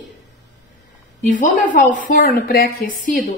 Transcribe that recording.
E vou levar ao forno pré-aquecido